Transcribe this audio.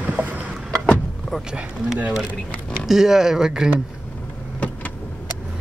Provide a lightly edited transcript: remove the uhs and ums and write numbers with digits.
Okay. I mean the evergreen. Yeah, evergreen.